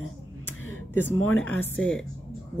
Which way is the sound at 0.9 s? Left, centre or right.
Centre.